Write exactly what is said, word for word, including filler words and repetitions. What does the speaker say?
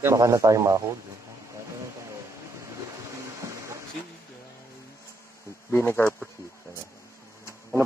Baka na tayo mahuli. Vinegar pusit. Ano?